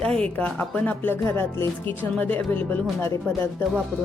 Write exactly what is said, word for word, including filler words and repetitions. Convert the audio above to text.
आहे का, आपण आपल्या घरातलेच किचनमध्ये अवेलेबल होणारे पदार्थ वापरून.